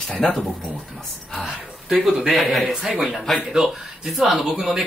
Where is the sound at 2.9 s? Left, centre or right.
Centre.